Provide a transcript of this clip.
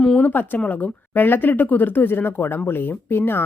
3 പച്ചമുളകും വെള്ളത്തിലിട്ട് കുതിർത്ത് വെച്ചിരുന്ന കൊടംപുളിയും പിന്നെ